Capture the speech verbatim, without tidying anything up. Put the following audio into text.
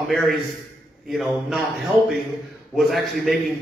Mary's, you know, not helping was actually making